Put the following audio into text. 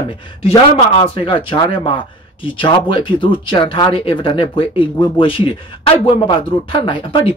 မယ်။ဒီကြားထဲမှာ Arsenal ကကြားထဲမှာဒီကြားပွဲအဖြစ်သူတို့ကြံထားတဲ့ Everton နဲ့ပွဲအိမ်ကွင်းပွဲရှိတယ်။အဲ့ပွဲမှာပါသူတို့ထပ်နိုင်အမှတ်ဒီ